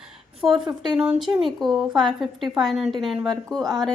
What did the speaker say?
450 నుంచి మీకు 550, 599 వరకు ఆ.